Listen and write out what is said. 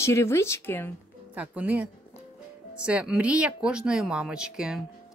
Черевички, так, вони, це мрія кожної мамочки.